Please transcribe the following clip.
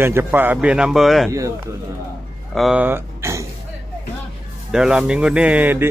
Yang cepat habis number kan? Ya, betul. Dalam minggu ni.